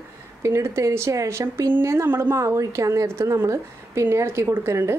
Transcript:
പിന്നെ എടുത്തതിന് ശേഷം പിന്നെ നമ്മൾ മാവ് ഒഴിക്കാൻ നേരത്ത് നമ്മൾ പിന്നെ ഇളക്കി കൊടുക്കുന്നുണ്ട്.